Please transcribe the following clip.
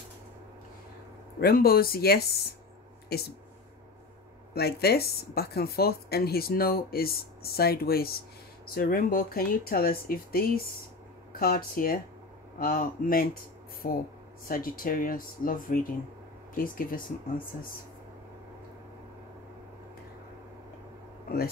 Rainbow's yes is like this, back and forth, and his no is sideways. So Rainbow, can you tell us if these cards here are meant for Sagittarius love reading? Please give us some answers. Let's